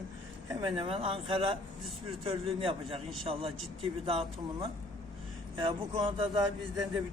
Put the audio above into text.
Hemen hemen Ankara distribütörlüğünü yapacak inşallah, ciddi bir dağıtımını. Bu konuda da bizden de bir